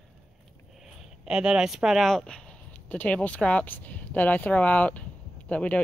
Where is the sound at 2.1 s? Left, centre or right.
Left.